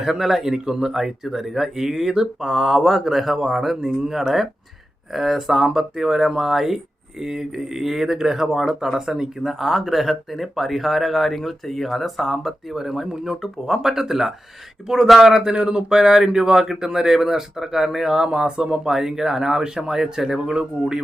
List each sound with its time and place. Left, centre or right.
0.0 s speech: centre
3.8 s speech: right
4.1 s speech: centre
18.3 s speech: right